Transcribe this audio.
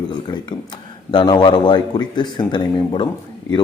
கிடைக்கும். தன வரவாய் குறித்து சிந்தனை மேம்படும்.